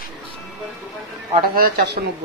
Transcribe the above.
28,490।